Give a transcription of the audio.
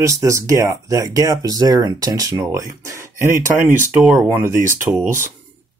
Notice this gap. That gap is there intentionally. Anytime you store one of these tools,